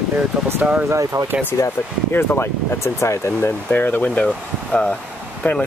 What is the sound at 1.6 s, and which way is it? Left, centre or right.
Speech, left.